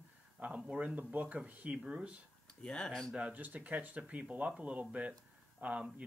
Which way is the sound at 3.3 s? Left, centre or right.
Right.